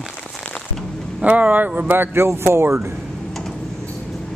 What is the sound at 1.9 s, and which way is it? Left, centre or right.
Speech, right.